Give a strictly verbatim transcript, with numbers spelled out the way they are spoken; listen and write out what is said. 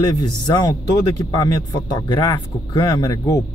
Televisão, todo equipamento fotográfico, câmera, GoPro.